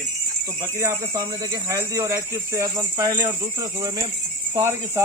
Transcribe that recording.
तो बकरी आपके सामने देखें, हेल्दी और एक्टिव सेहतमंद, पहले और दूसरे सूए में सारे के।